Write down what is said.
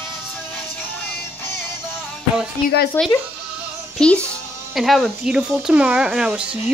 I will see you guys later. Peace, and have a beautiful tomorrow, and I will see you.